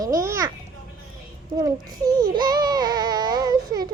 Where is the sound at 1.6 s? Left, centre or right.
Centre.